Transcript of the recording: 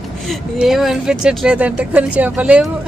ఏమనిపించట్లేదు అంటే కొన్ని చెప్పలేము.